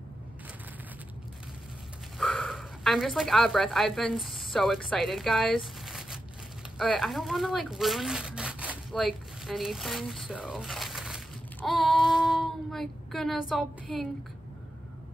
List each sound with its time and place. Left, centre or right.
2.1 s speech: centre